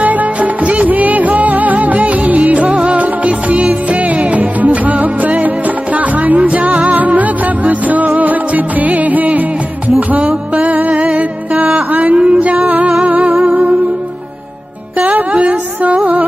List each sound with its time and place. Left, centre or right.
0.0 s music: right
12.2 s a sound: right
13.0 s music: right
15.3 s music: right